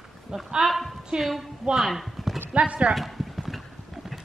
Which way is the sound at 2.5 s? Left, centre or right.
Right.